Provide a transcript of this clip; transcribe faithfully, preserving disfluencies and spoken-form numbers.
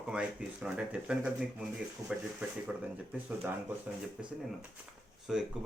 ఒక మైక్ తీసుకున్నాను. అంటే చెప్పాను కదా మీకు ముందు ఎక్కువ బడ్జెట్ పెట్టకూడదు అని చెప్పి. సో దానికోసం అని చెప్పేసి నేను సో ఎక్కువ.